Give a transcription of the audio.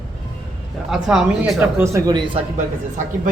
আচ্ছা, আমি একটা প্রশ্ন করি সাকিব ভাইয়ের কাছে। সাকিব ভাই।